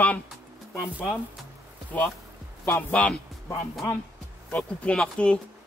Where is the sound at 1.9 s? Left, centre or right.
Centre.